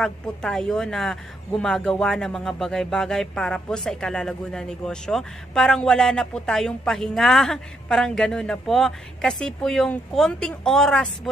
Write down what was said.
Po tayo na gumagawa ng mga bagay-bagay para po sa ikalalago ng negosyo. Parang wala na po tayong pahinga, parang ganun na po. Kasi po yung konting oras po.